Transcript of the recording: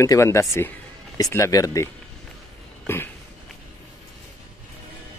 21 Dasi, Isla Verde.